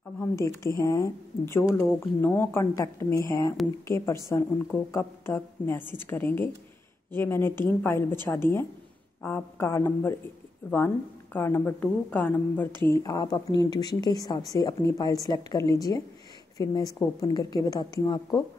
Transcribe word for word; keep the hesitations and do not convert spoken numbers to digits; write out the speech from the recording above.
अब हम देखते हैं जो लोग नो कांटेक्ट में हैं उनके पर्सन उनको कब तक मैसेज करेंगे। ये मैंने तीन पाइल बिछा दी हैं। आप card number one, card number two, card number three, आप अपनी इंट्यूशन के हिसाब से अपनी पाइल सेलेक्ट कर लीजिए। फिर मैं इसको ओपन करके बताती हूँ आपको।